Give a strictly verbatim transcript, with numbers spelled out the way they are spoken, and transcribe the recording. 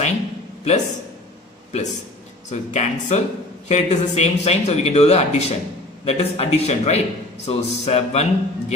Sign plus plus. So cancel. Here it is the same sign, so we can do the addition. That is addition, right? So seven.